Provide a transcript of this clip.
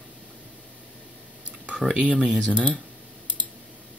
Pretty amazing, eh?